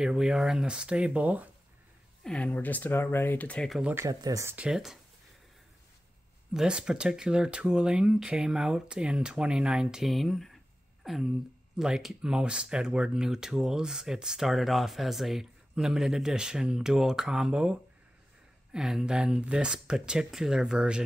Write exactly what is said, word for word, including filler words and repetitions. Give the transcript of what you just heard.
Here we are in the stable, and we're just about ready to take a look at this kit. This particular tooling came out in twenty nineteen, and like most Eduard New tools, it started off as a limited edition dual combo, and then this particular version